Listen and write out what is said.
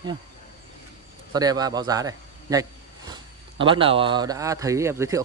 Sau đây em báo giá này, nhanh. Bác nào đã thấy em giới thiệu.